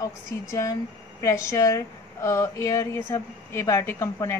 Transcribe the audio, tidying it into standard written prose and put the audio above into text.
Oxygen, pressure, air, ये सब abiotic component.